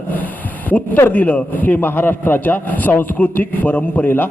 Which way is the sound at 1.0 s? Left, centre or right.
Left.